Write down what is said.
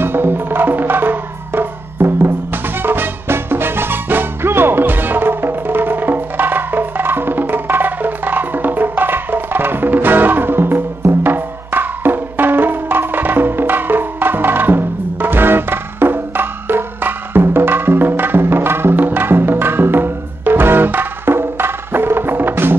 Come on.